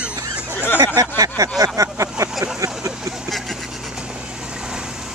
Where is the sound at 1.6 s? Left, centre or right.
Right.